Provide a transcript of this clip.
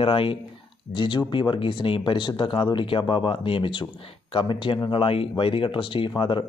ായി Jiju P വർഗീസിനെയും പരിശുദ്ധ കാതോലിക്ക ബാവ നിയമിച്ചു. Committee അംഗങ്ങളായി വൈദിക ട്രസ്റ്റി ഫാദർ